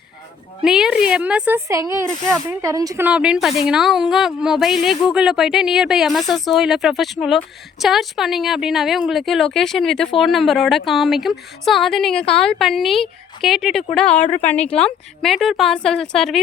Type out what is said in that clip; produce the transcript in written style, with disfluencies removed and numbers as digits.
Near MSS எங்கே இருக்குது அப்படின்னு தெரிஞ்சுக்கணும் அப்படின்னு பார்த்தீங்கன்னா, உங்கள் மொபைல்லே கூகுளில் போயிட்டு நியர்பை எம்எஸ்எஸ்ஓ இல்லை ப்ரொஃபஷ்னலோ சர்ச் பண்ணிங்க அப்படின்னாவே உங்களுக்கு location with phone நம்பரோட காமிக்கும். ஸோ அதை நீங்கள் கால் பண்ணி கேட்டுட்டு கூட ஆர்டர் பண்ணிக்கலாம். Mettur parcel service.